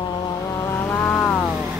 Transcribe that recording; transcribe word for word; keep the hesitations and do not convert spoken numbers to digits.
Wow, wow, wow.